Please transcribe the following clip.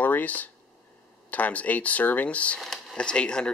Calories times 8 servings, that's 800.